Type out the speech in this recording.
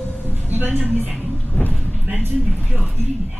이번 정류장은 만촌육교 1입니다.